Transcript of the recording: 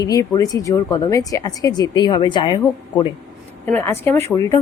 বেরিয়ে পড়েছি জোর কদমে যে আজকে যেতেই হবে যাই হোক করে, কেন আজকে আমার শরীরটাও।